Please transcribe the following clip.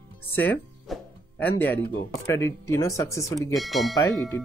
Save, and there you go. After it successfully get compiled, it